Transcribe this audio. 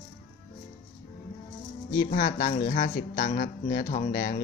25 ตังค์หรือ 50 ตังค์ครับ เนื้อทองแดง